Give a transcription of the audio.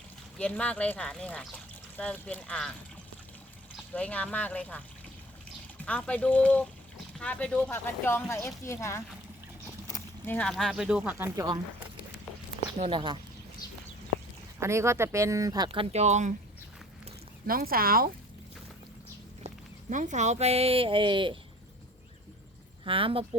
เย็นมากเลยค่ะนี่ค่ะก็เป็นอ่าง สวยงามมากเลยค่ะ เอาไปดู พาไปดูผักกันจองค่ะ FC ค่ะ นี่ค่ะ พาไปดูผักกันจอง นู่นนะคะ อันนี้ก็จะเป็นผักกันจอง น้องสาว น้องสาวไป หามาปลูก